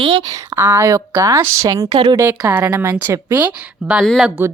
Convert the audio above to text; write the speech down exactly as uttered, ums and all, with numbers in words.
ఆ యొక్క శంకరుడే కారణమని చెప్పి బల్ల.